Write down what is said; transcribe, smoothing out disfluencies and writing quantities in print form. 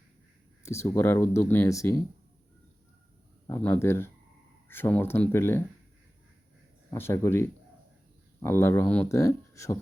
কিছু করার উদ্যোগ নিয়েছি। আপনাদের সমর্থন পেলে আশা করি আল্লাহর রহমতে সফল।